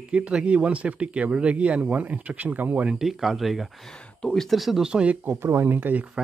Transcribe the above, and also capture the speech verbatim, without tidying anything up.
Kit रहेगी, one safety cable रहेगी and one instruction cum warranty card रहेगा। तो इस तरह से दोस्तों एक कॉपर वाइंडिंग का एक।